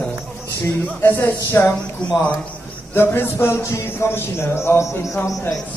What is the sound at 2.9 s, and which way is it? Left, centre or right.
A man's voice, left.